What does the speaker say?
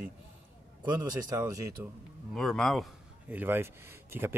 Quando você instala do jeito normal, ele vai ficar.